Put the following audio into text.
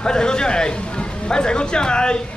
海菜阁啥来？海菜阁啥来？